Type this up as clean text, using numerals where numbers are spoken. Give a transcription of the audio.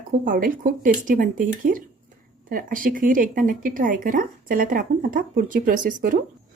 खूप आवडेल, खूप टेस्टी बनते ही खीर. तर अशी खीर एकदा नक्की ट्राय करा. चला तर आपण आता पुढची प्रोसेस करू.